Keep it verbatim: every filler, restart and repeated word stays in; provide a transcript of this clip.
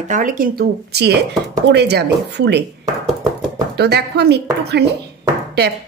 তাহলে কিন্তু উপচিয়ে পড়ে যাবে ফুলে। তো দেখো আমি একটুখানি ট্যাপ।